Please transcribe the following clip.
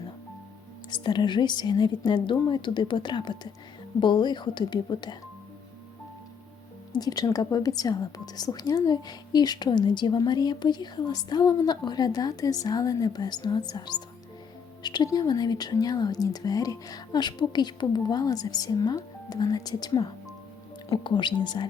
Стережися і навіть не думай туди потрапити, бо лихо тобі буде. Дівчинка пообіцяла бути слухняною, і щойно Діва Марія поїхала, стала вона оглядати зали Небесного Царства. Щодня вона відчиняла одні двері, аж поки й побувала за всіма 12. У кожній залі.